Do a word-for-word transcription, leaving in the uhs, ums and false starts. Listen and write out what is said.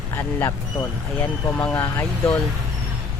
Unlock tool. Ayan po mga idol.